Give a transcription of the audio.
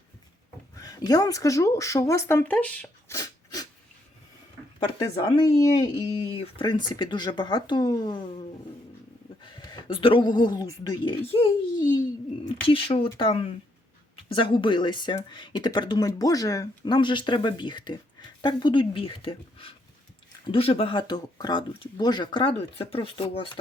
Я вам скажу, що у вас там теж партизани є, і, в принципі, дуже багато здорового глузду є. Є і ті, що там загубилися, і тепер думають: "Боже, нам же ж треба бігти". Так будуть бігти. Дуже багато крадуть. Боже, крадуть, це просто у вас.